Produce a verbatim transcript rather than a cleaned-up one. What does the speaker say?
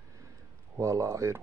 Voila, it